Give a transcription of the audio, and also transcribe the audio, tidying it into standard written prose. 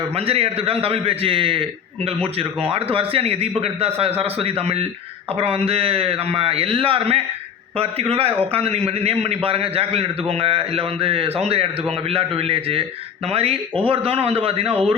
மஞ்சரி எடுத்துக்கிட்டாலும் தமிழ் பேச்சு உங்கள் மூச்சு இருக்கும். அடுத்து வரிசையாக நீங்கள் தீபக் எடுத்தால் சரஸ்வதி தமிழ். அப்புறம் வந்து நம்ம எல்லாருமே பர்டிகுலராக உட்காந்து நீங்கள் பண்ணி நேம் பண்ணி பாருங்கள். ஜாக்லின் எடுத்துக்கோங்க, இல்லை வந்து சௌந்தர்யா எடுத்துக்கோங்க, villa to village, இந்த மாதிரி ஒவ்வொருத்தவனும் வந்து பார்த்தீங்கன்னா ஒவ்வொரு.